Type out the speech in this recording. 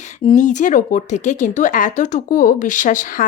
নিজের ওপর থেকে কিন্তু এতটুকুও বিশ্বাস।